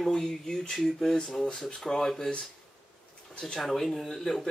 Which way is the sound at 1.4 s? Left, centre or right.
Left.